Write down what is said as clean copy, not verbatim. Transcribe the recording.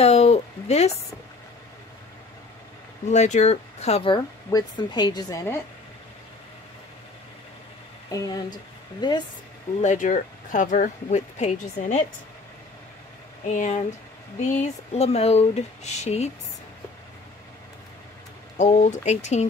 So this ledger cover with some pages in it, and this ledger cover with pages in it, and these Lamode sheets, old 18